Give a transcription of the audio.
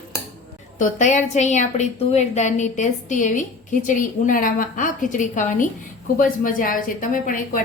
તો તૈયાર છે અહીંયા આપણી તુવેર દાળની ટેસ્ટી એવી ખીચડી. ઉનાળામાં આ ખીચડી ખાવાની ખૂબ જ મજા આવે છે. તમે પણ એકવાર.